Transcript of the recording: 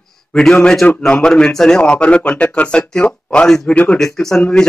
Video में जो number mention है वहां पर मैं कांटेक्ट कर सकते हो और इस वीडियो को डिस्क्रिप्शन में भी।